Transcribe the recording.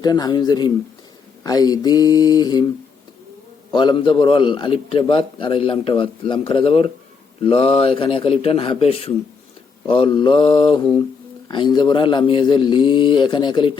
টান, হামিম জের হিম, আইদিহিম। অলাম জবর অল, আলিফটা বাদ আর এই লামটা বাদ, লাম খারা জবর ল, এখানে এক আলিফ টান, হাফেজ সু, অল্লাহু। আইন জবর লাম ইয়া লি, এখানে এক আলিফ।